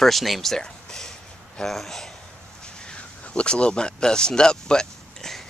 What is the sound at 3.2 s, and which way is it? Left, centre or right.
Speech, left.